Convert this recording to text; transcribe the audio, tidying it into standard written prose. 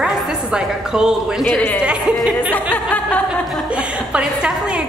For us, this is like a cold winter's day. It is. But it's definitely a